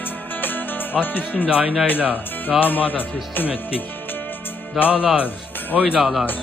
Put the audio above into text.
At üstünde aynayla damada teslim ettik. Dağlar, oy dağlar.